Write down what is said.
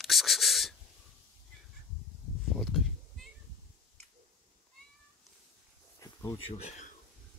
Кс-кс-кс. Фоткай. Что получилось.